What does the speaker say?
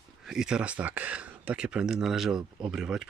I teraz tak, takie pędy należy obrywać.